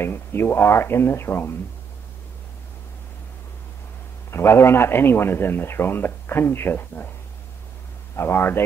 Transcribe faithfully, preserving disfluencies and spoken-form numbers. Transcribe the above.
You are in this room, and whether or not anyone is in this room, the consciousness of our